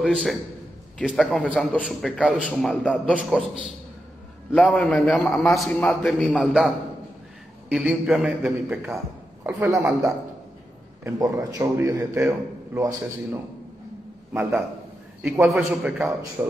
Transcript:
Dice que está confesando su pecado y su maldad. Dos cosas. Lávame más y más de mi maldad y límpiame de mi pecado. ¿Cuál fue la maldad? Emborrachó a Urías Heteo, lo asesinó. Maldad. ¿Y cuál fue su pecado? Su